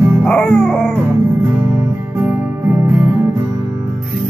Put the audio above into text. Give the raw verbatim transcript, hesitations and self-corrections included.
Oh.